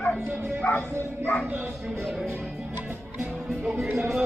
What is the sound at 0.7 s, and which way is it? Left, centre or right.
Speech, left.